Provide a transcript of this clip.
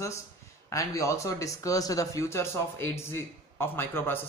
And we also discussed the futures of 80 of microprocessors.